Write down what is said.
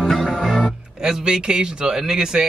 That's vacation. So a nigga said,